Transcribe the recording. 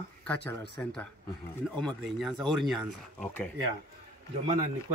Cultural Center in Homa Bay, Nyanza or Nyanza. Okay. Yeah. Ndio maana nilikuwa.